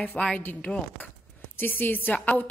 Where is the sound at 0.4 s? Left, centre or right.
Left.